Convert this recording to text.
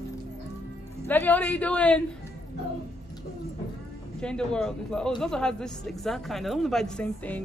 Levy, what are you doing? Change the world. It's like, oh, it also has this exact kind. I don't want to buy the same thing.